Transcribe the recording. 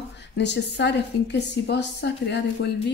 necessarie affinché si possa creare quel